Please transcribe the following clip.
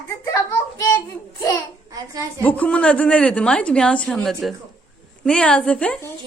Tavuk dedi. Arkadaşlar Bu kumun adı ne dedim anneciğim, yanlış anladı. Ne Yağız Efe?